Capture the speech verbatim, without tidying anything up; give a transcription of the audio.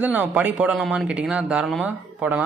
இதில் நம்ம படி போடலாமான்னு கேட்டிங்கன்னா தாராளமாக போடலாம்.